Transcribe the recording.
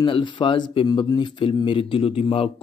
इन अल्फाज पे मबनी फिल्म मेरे दिलो दिमाग।